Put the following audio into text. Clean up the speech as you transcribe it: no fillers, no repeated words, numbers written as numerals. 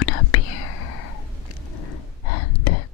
Up here, and it.